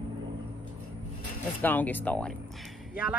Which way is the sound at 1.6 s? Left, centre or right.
Centre.